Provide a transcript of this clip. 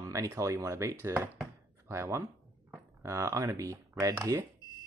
Any color you want to be to player 1. I'm going to be red here.